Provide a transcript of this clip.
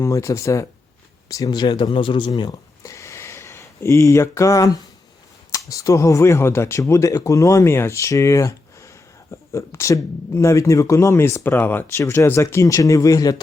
Думаю, це все всім вже давно зрозуміло. І яка з того вигода? Чи буде економія, чи навіть не в економії справа, чи вже закінчений вигляд.